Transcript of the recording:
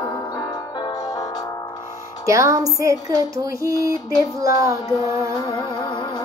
Te-am secătuit de vlagă.